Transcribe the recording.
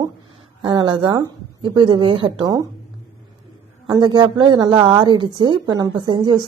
அதனால தான். இப்போ இது வேகட்டும். அந்த கேப்பில் இது நல்லா ஆறிடுச்சு. இப்போ நம்ம செஞ்சு வச்சு.